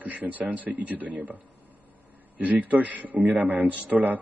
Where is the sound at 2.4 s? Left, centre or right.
Right.